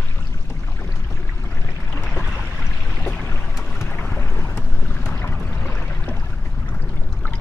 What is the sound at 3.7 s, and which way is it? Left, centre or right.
Boat, left.